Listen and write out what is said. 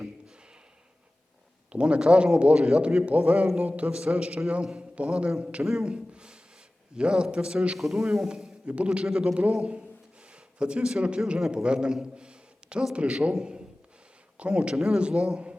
Тому не кажемо: "Боже, я тобі поверну те все, що я погане вчинив, я те все відшкодую і буду чинити добро". За ці всі роки вже не повернемо. Час прийшов, кому вчинили зло,